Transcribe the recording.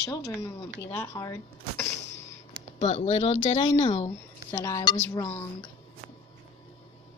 Children won't be that hard. But little did I know that I was wrong.